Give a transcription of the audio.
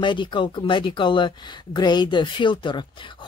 Medical grade filter.